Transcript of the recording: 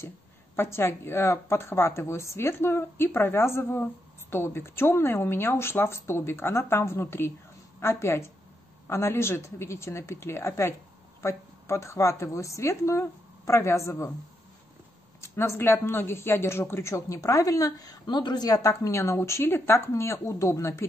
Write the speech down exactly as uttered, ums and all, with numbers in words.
Подтяг-, подхватываю светлую и провязываю столбик. Темная у меня ушла в столбик, она там внутри. Опять она лежит, видите, на петле. Опять подхватываю светлую, провязываю. На взгляд многих я держу крючок неправильно, но, друзья, так меня научили, так мне удобно.